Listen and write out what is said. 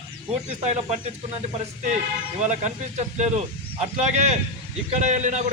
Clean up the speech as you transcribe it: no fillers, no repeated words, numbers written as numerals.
పూర్తి స్థాయిలో పట్టించుకున్న పరిస్థితి ఇవాళ కనిపించట్లేదు. అట్లాగే ఇక్కడ వెళ్ళినా కూడా.